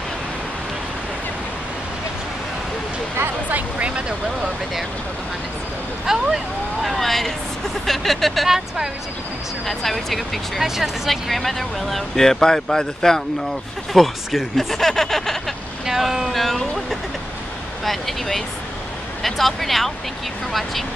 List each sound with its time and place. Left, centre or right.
3.4 s speech: right
6.0 s speech: centre
9.7 s speech: centre
13.9 s speech: centre
15.8 s speech: centre